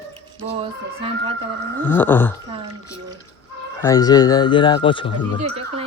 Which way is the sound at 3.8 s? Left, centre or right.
Centre.